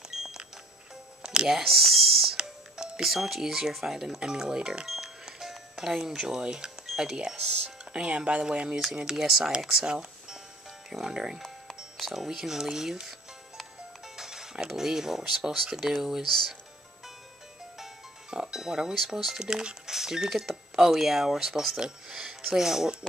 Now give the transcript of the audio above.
Yes. It'd be so much easier if I had an emulator. But I enjoy a DS. And by the way, I'm using a DSi XL, if you're wondering. So we can leave. I believe what we're supposed to do is... What are we supposed to do? Did we get the... Oh yeah, we're supposed to... So yeah, we're